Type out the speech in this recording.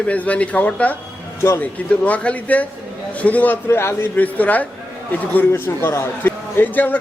মেজবানি খাবারটা চলে, কিন্তু নোয়াখালীতে শুধুমাত্র আলিফ রেস্তোরাঁয় এটি পরিবেশন করা হয়। এই যে আমরা।